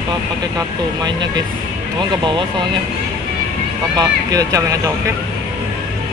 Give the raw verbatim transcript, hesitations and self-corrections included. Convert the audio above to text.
Pakai kartu mainnya guys. Gua nggak bawa soalnya. Apa kita celeng aja, oke?